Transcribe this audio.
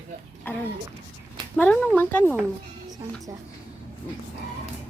Aron. Marunong man ka no. Sansa.